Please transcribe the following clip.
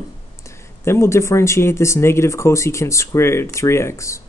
Then we'll differentiate this negative cosecant squared 3x.